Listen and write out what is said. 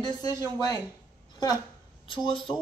Decision way. Two of Swords.